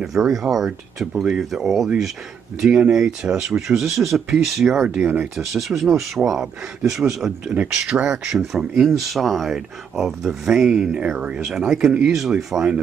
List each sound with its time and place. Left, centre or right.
0.0 s speech: centre
2.9 s speech: centre
4.8 s speech: centre
5.4 s speech: centre
11.4 s speech: centre